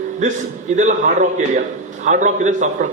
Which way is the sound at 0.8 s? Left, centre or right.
Right.